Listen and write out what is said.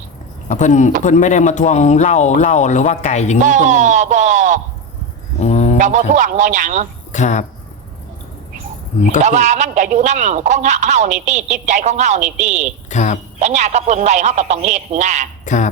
เพิ่นไม่ได้มาทวงเหล้าหรือว่าไก่อย่างนี้ บ่ เพิ่น บ่ อ๋อ ก็บ่ทวงบ่หยัง ครับ ก็ แต่ว่ามันก็อยู่นำของเฮานี่ติ จิตใจของเฮานี่ติ ครับ สัญญากับเพิ่นไว้ เฮาก็ต้องเฮ็ดนะ ครับ